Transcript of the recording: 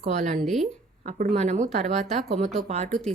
కోవాలండి. అప్పుడు మనము తర్వాత కొమ్మతో పాటు.